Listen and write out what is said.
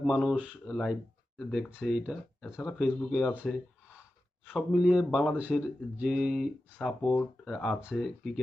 মানুষ লাইভ দেখছে এটা। এছাড়া ফেসবুকে আছে। সব মিলিয়ে বাংলাদেশের যে সাপোর্ট আছে ক্রিকেট।